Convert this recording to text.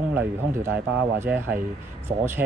例如空調大巴或者係火車。